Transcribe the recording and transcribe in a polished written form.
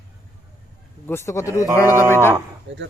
গোস্ত কতটুকু ধরানো যাবে এটা? এটা।